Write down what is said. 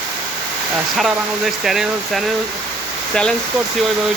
সারা Bangladesh challenge করছি ওইভাবে।